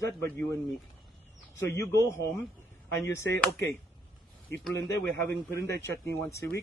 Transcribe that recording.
That but you and me. So you go home and you say, okay, people in there, we're having Pirandai chutney once a week.